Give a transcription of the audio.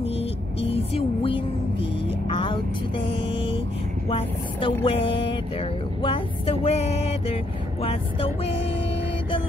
Is it windy out today? What's the weather? What's the weather? What's the weather?